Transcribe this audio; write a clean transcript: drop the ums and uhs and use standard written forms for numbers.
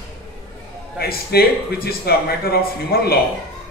The state, which is the matter of human law,